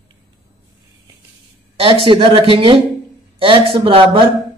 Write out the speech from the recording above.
x इधर रखेंगे, x बराबर।